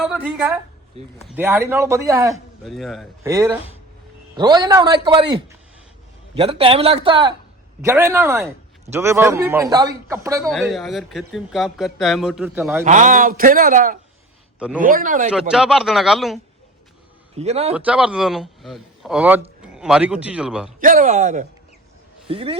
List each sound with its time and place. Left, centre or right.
0.0 s a man's voice: centre
10.5 s speech: centre
12.8 s a man's voice: right
15.3 s speech: centre
17.3 s a man's voice: centre
17.7 s speech: centre
20.8 s a man's voice: right